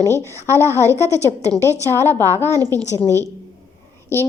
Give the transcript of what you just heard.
అలా హరికథ చెప్తుంటే చాలా బాగా అనిపించింది.